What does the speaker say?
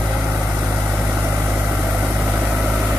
(no speech)